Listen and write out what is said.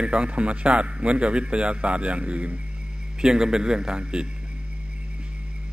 ณฑ์ของธรรมชาติเหมือนกับวิทยาศาสตร์อย่างอื่น เพียงแต่เป็นเรื่องทางจิต